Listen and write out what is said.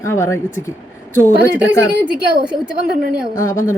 ആവാറായി ഉച്ചയ്ക്ക്. ചോറ് വെച്ചിട്ട് ഉച്ചയ്ക്കാവോ? ഉച്ച 12 മണിയാവും. ആ, 12.